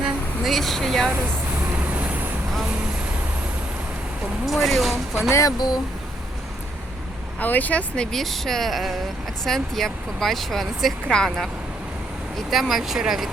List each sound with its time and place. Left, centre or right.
0.4 s speech: centre
1.6 s vehicle: right
4.4 s speech: centre
5.3 s speech: left
5.5 s speech: left
7.3 s speech: left
8.1 s speech: centre
12.5 s speech: centre